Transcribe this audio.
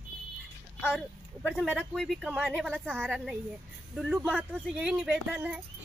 और ऊपर से मेरा कोई भी कमाने वाला सहारा नहीं है। डुल्लू महतो से यही निवेदन है।